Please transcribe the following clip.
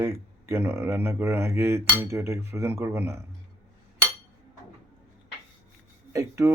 কেন রান্না করার আগে তুমি তো এটাকে ফ্রোজেন করবে না একটু?